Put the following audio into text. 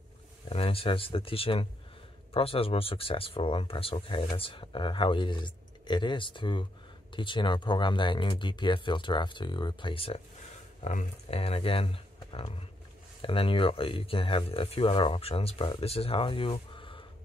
And then it says the teaching process was successful, and press OK. That's how it is to teaching or program that new DPF filter after you replace it. And again, and then you can have a few other options, but this is how you